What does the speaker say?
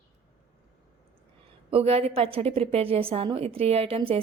ఉగాది పచ్చడి ప్రిపేర్ చేశాను. ఈ 3 ఐటమ్స్.